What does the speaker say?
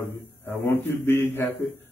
You. I want you to be happy.